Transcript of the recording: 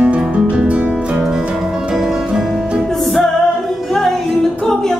Zanguei-me com